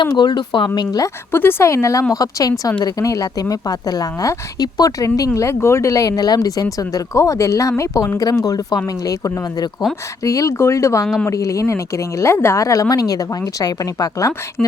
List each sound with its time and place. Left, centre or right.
0.0 s speech: left
0.8 s speech: left
1.3 s speech: left
2.1 s speech: left
6.7 s speech: left
8.3 s speech: left
10.2 s speech: left